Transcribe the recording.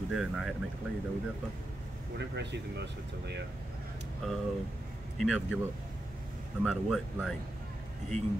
There, and I had to make the plays that were there for. What impressed you the most with Taulia? He never give up, no matter what. Like, he can.